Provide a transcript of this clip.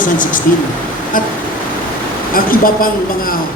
2016. At ang iba pang mga